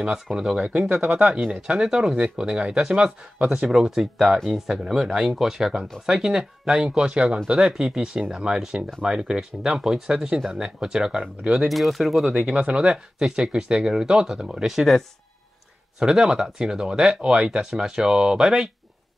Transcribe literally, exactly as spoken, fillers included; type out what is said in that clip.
ます。この動画が役に立った方は、いいね、チャンネル登録ぜひお願いいたします。私ブログ、ツイッター、インスタグラム、ライン公式アカウント。最近ね、ライン公式アカウントでピーピー診断、マイル診断、マイルクレク診断、ポイントサイト診断ね、こちらから無料で利用することできますので、ぜひチェックしてあげるととても嬉しいです。それではまた次の動画でお会いいたしましょう。バイバイ。